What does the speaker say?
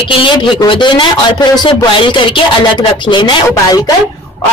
के लिए भिगो देना है और फिर उसे बॉईल करके अलग रख लेना है उबाल कर।